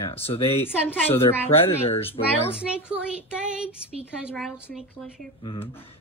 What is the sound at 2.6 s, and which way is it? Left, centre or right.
Speech, centre.